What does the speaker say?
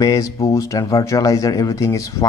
Bass boost and virtualizer, everything is fine.